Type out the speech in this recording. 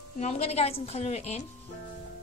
Now I'm going to guys and colour it in.